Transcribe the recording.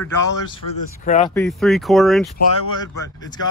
Dollars for this crappy 3/4 inch plywood, but it's got